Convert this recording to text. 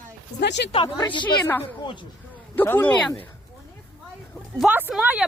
Значить так, причина. Документ. Вас має.